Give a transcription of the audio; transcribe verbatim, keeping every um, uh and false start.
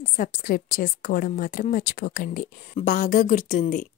Subscribe చేసుకోవడం మాత్రం మర్చిపోకండి. బాగా గుర్తుంది.